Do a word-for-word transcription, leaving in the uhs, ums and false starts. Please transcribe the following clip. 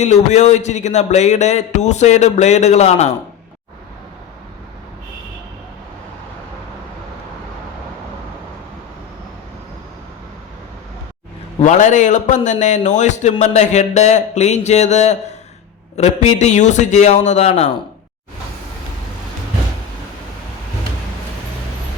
ഇതിൽ ഉപയോഗിച്ചിരിക്കുന്ന blade to side ബ്ലേഡുകളാണ്. വളരെ എളുപ്പം തന്നെ നോയ്സ് ട്രിമ്മറിന്റെ ഹെഡ് ക്ലീൻ ചെയ്ത് റിപ്പീറ്റ് യൂസ് ചെയ്യാവുന്നതാണ്.